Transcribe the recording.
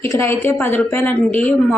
ఇక్కడైతే 10 రూపాయలండి.